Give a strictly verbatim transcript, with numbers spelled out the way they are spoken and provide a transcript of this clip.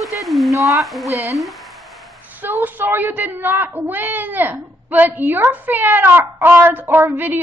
Did not win. So sorry you did not win. But your fan art or video.